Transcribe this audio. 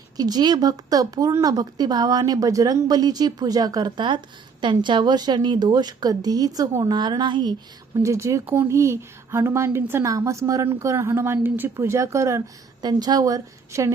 की जे भक्त पूर्ण भक्तिभावाने बजरंगबलीची पूजा करतात त्यांच्यावर शनी दोष कधीच होणार नाही. म्हणजे जे कोणी हनुमानजींचं नामस्मरण करण, हनुमानजींची पूजा करण, त्यांच्यावर शनी.